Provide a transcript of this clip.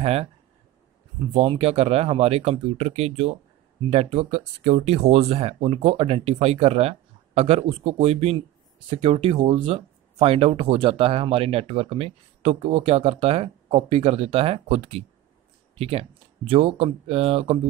है, वॉर्म क्या कर रहा है, हमारे कंप्यूटर के जो network security holes हैं उनको आइडेंटिफाई कर रहा है। अगर उसको कोई भी security holes find out हो जाता है हमारे नेटवर्क में तो वो क्या करता है, कॉपी कर देता है खुद की, ठीक है। जो कंप्यूटर।